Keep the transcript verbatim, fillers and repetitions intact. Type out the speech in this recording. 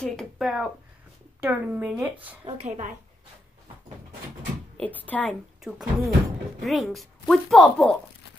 Take about thirty minutes. Okay, bye. It's time to clean rings with Bubble.